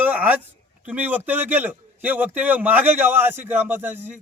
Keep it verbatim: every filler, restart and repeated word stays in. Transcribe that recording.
आज तुम्ही वक्तव्य केलं, हे वक्तव्य मागे घ्यावा अशी ग्रामपंचायतीची.